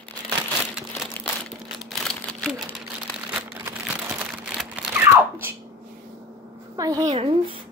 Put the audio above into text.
Ouch! My hands.